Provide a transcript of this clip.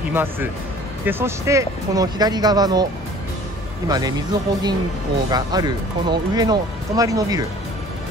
います。で、そしてこの左側の今ね、みずほ銀行があるこの上の隣のビル。